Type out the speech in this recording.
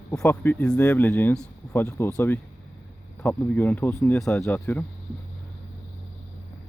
Ufak bir izleyebileceğiniz, ufacık da olsa bir tatlı bir görüntü olsun diye sadece atıyorum.